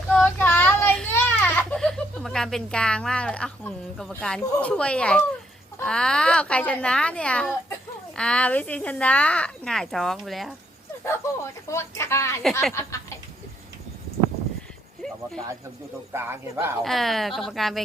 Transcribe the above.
กรรมการอะไรเนี่ย กรรมการเป็นกลางมากเลยอ้าวกรรมการช่วยใหญ่ อ้าวใครชนะเนี่ย วิซีชนะง่ายท้องไปแล้ว โอ้โหกรรมการ กรรมการเขาอยู่ตรงกลางเห็นเปล่า เออกรรมการเป็น